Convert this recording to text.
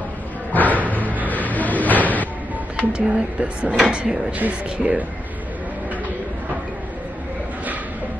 I do like this one too, which is cute.